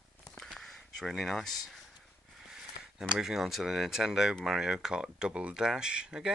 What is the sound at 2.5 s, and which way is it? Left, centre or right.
Speech, centre.